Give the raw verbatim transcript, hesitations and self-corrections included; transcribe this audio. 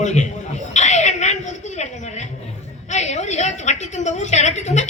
ಹೋಳಿಗೆ. ಅಯ್ಯ, ನಾನು ಬದುಕುದು ಬೇಡ ಮಾರ್ರೆ. ಅಯ್ಯ, ಅವ್ರಿಗೆ ಹೇಳ್ತು ಹೊಟ್ಟೆ ತುಂಬ ಊಟ, ರೊಟ್ಟಿ ತುಂಬ.